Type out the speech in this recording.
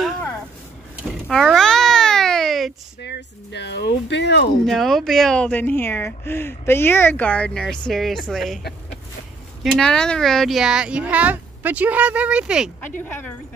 All right. There's no build. No build in here. But you're a gardener, seriously. You're not on the road yet. But you have everything. I do have everything.